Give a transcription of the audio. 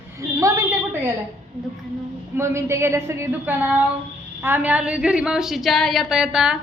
Mummy ते कुठे गेल्या? दुकानावर. मम्मी ते गेल्या सगळी दुकानावर. आम्ही आलोय घरी मावशीच्या येता येता.